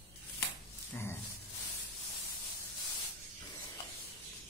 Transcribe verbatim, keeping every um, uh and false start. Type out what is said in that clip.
হ্যাঁ।